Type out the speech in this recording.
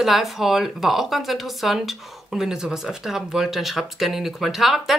Live Haul war auch ganz interessant und wenn ihr sowas öfter haben wollt, dann schreibt es gerne in die Kommentare. Dann